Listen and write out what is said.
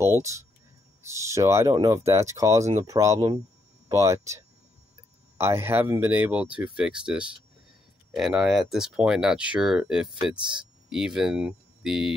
Bolts. So I don't know if that's causing the problem, but I haven't been able to fix this. And I, at this point, not sure if it's even the